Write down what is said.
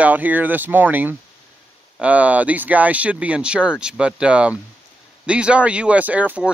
Out here this morning. These guys should be in church, but these are U.S. Air Force.